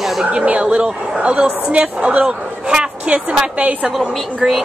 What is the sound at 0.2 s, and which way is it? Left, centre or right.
A man's voice, right.